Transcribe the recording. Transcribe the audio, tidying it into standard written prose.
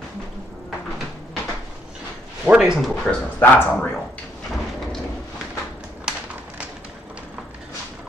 4 days until Christmas. That's unreal.